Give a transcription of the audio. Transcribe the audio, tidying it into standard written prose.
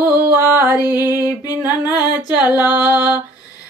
दुआरी बिनन चला।